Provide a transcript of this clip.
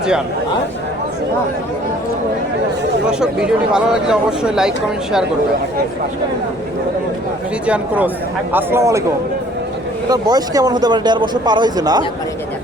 Friesian. দর্শক, ভিডিওটি ভালো লাগলে অবশ্যই like, comment, share করবেন। Friesian cross. আসসালামু আলাইকুম। এটার বয়স কেমন হতে পারে? 1.5 বছর পার হয়েছে না?